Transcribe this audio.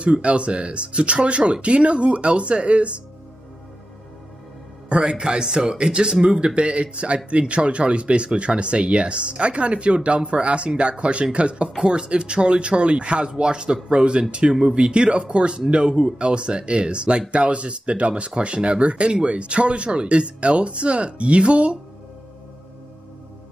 Who Elsa is. So Charlie Charlie, do you know who Elsa is? Alright guys, so it just moved a bit. I think Charlie Charlie's basically trying to say yes. I kind of feel dumb for asking that question because of course if Charlie Charlie has watched the Frozen 2 movie, he'd of course know who Elsa is. Like, that was just the dumbest question ever. Anyways, Charlie Charlie, is Elsa evil?